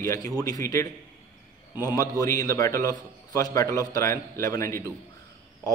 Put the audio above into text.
गया कि who defeated Muhammad Ghori in the battle of first battle of Tarain 1192।